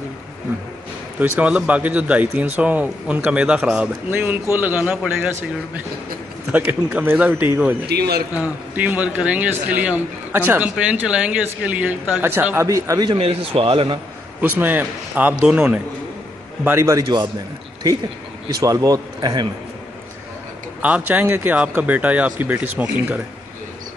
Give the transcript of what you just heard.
तो इसका मतलब बाकी जो 250-300 उनका मैदा ख़राब है। नहीं, उनको लगाना पड़ेगा सिगरेट पे ताकि उनका मैदा भी ठीक हो जाए। Team work. हाँ, टीम वर्क करेंगे इसके लिए हम। अच्छा। कंपेन चलाएंगे इसके लिए ताकि अच्छा, अभी अभी जो मेरे से सवाल है ना, उसमें आप दोनों ने बारी बारी जवाब देना है, ठीक है? ये सवाल बहुत अहम है। आप चाहेंगे कि आपका बेटा या आपकी बेटी स्मोकिंग करे?